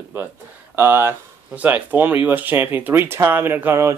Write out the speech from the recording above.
But, looks like former U.S. champion, three-time Intercontinental